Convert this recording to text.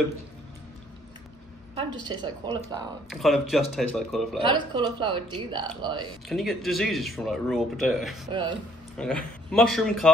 Kind of just tastes like cauliflower. It kind of just tastes like cauliflower. How does cauliflower do that? Like, can you get diseases from like raw potato? Yeah. Okay. Mushroom.